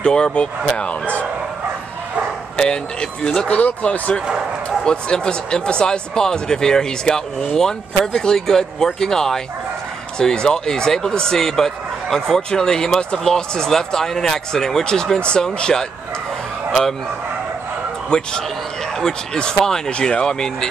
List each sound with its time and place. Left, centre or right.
0.0 s speech: left
2.5 s speech: centre
3.4 s speech: left
4.6 s speech: left
18.1 s speech: centre